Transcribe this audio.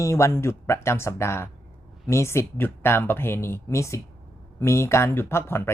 วันหยุดประจำสัปดาห์ มีสิทธิ์หยุดตามประเพณี มีสิทธิ์มีการหยุดพักผ่อนประ